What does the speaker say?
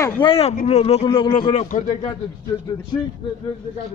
Wait up, look, look, look, look, look, because they got the cheek, they got the.